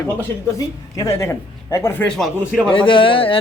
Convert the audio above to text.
50 দিতেছি, ঠিক আছে? দেখেন, একবার ফ্রেশ মাল, কোনো সিরা। এই যে।